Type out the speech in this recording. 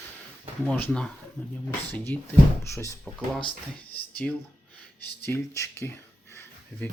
Можна на ньому сидіти, щось покласти, стіл, стільчики.